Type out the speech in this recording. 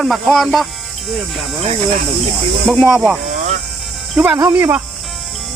หมักคอนบ่ บักมอบ่ อยู่บ้านเฮามีบ่?